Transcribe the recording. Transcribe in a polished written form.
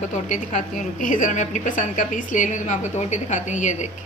तोड़ के दिखाती हूँ, रुके ज़रा मैं अपनी पसंद का पीस ले लूँ तो मैं आपको तोड़ के दिखाती हूँ। ये देखें।